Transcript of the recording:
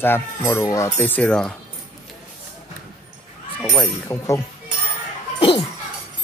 Model TCR 6700.